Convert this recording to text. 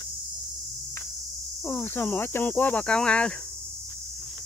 Ô, sao mỏi chân quá bà con ơi.